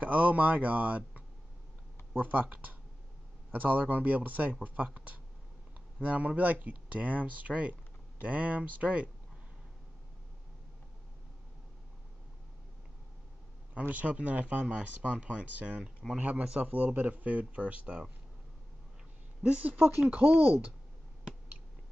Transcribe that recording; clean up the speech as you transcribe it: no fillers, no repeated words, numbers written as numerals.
Oh my god. We're fucked. That's all they're going to be able to say. We're fucked. And then I'm going to be like, damn straight. Damn straight. I'm just hoping that I find my spawn point soon. I'm going to have myself a little bit of food first, though. This is fucking cold!